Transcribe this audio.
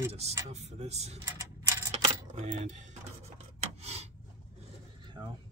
Of stuff for this, and you know,